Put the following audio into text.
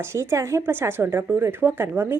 ชี้แจงให้ประชาชนรับรู้โดยทั่วกันว่าไม่